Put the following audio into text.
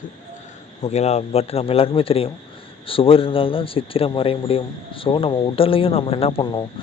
ஓகேங்களா? பட் நம்ம எல்லாருக்குமே தெரியும், சுவர் இருந்தால்தான் சித்திரம் வரைய முடியும். ஸோ நம்ம உடலையும் நம்ம என்ன பண்ணணும்?